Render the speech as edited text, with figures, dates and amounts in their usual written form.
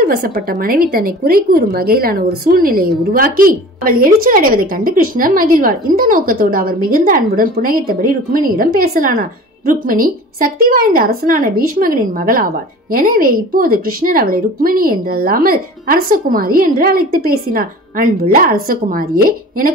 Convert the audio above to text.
வசப்பட்ட மனைவி தன்னை குறை கூறும் வகையிலான ஒரு சூழ்நிலையை உருவாக்கி அவள் எரிச்சல் அடைவதைக் கண்டு கிருஷ்ணர் மகிழ்வார். இந்த நோக்கத்தோடு அவர் மிகுந்த அன்புடன் புன்னகைத்தபடி ருக்மிணியிடம் பேசலானார். ருக்மிணி சக்தி வாய்ந்த அரசனான பீஷ்மகனின் மகள் ஆவாள். எனவே இப்போது கிருஷ்ணர் அவளை ருக்மிணி என்றல்லாமல் அரசகுமாரி என்று அழைத்து பேசினார். அன்புள்ள அரசகுமாரியே, எனக்கு